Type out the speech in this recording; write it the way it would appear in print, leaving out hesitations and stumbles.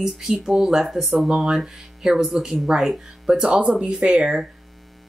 These people left the salon, hair was looking right. But to also be fair,